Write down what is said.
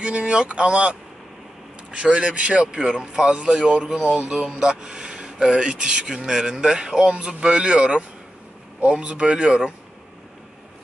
Günüm yok ama şöyle bir şey yapıyorum. Fazla yorgun olduğumda itiş günlerinde omzu bölüyorum. Omzu bölüyorum.